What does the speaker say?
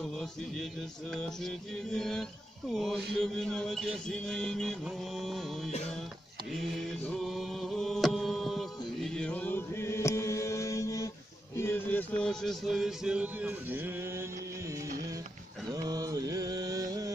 Глас свидетельствовавший Тебе, возлюбленного Тя Сына именуя, и Дух в виде голубине, извествовавший словесе утверждение, явление.